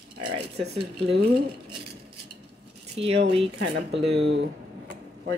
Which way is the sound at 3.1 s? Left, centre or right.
Right.